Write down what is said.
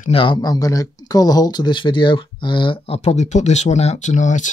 No, I'm going to call a halt to this video. I'll probably put this one out tonight.